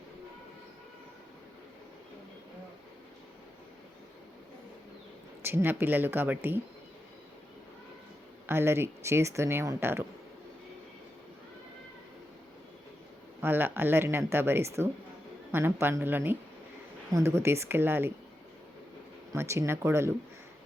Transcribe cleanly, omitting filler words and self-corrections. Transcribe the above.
చిన్న పిల్లలు కాబట్టి అల్లరి చేస్తూనే ఉంటారు. వాళ్ళ అల్లరినంతా భరిస్తూ మనం పనులని ముందుకు తీసుకెళ్ళాలి. మా చిన్న కోడలు.